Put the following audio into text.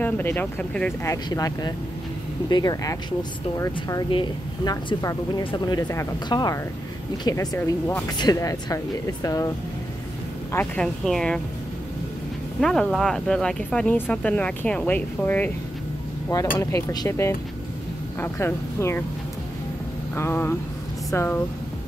But they don't come because there's actually like a bigger actual store Target, not too far. But when you're someone who doesn't have a car, you can't necessarily walk to that Target. So I come here, not a lot, but like if I need something and I can't wait for it, or I don't want to pay for shipping, I'll come here. So